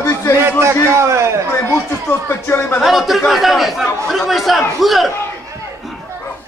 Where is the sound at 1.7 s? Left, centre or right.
Left.